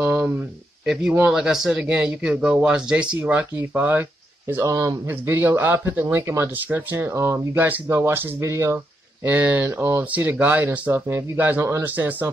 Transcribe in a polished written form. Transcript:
If you want, like I said again, you could go watch JC Rocky 5. His video. I'll put the link in my description. You guys can go watch this video and see the guide and stuff. And if you guys don't understand some